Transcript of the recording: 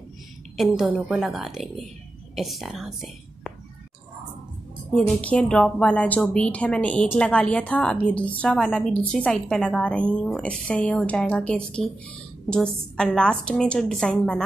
इन दोनों को लगा देंगे इस तरह से। ये देखिए ड्रॉप वाला जो बीट है मैंने एक लगा लिया था, अब ये दूसरा वाला भी दूसरी साइड पे लगा रही हूँ। इससे ये हो जाएगा कि इसकी जो लास्ट में जो डिज़ाइन बना।